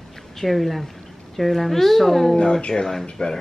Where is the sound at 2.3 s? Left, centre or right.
Centre.